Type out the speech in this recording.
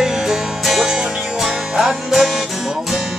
Which one do you want? I'd love you.